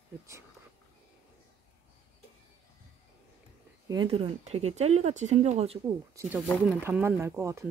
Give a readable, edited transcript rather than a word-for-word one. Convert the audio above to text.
이 친구. 얘네들은 되게 젤리같이 생겨가지고 진짜 먹으면 단맛 날 것 같은데.